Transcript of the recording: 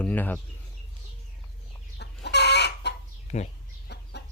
นนะครับ นี่